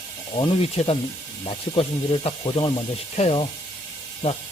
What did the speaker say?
어느 위치에다 맞출 것인지를 딱 고정을 먼저 시켜요. 딱.